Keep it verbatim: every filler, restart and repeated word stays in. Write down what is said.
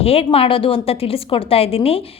ಹೇಗೆ ಮಾಡೋದು ಅಂತ ತಿಳಿಸ್ಕೊಡ್ತಾ ಇದ್ದೀನಿ.